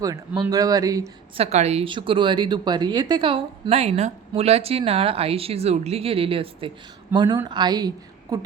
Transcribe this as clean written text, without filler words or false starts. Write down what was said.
पण मंगळवारी सकाळी, शुक्रवारी दुपारी येते का हो? नाही ना. मुलाची नाळ आईशी जोडली गेलेली असते, म्हणून आई कुठे.